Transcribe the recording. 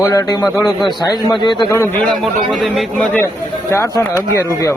ક્વોલિટીમાં થોડુંક સાઈઝમાં જોઈએ તો થોડુંક ઝીણા મોટું બધું મિક્સમાં છે. 411 રૂપિયા.